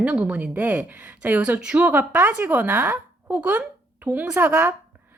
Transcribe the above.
구문인데, 자, 여기서 주어가 빠지거나 혹은 동사가